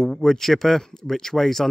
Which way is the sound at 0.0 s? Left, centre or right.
Centre.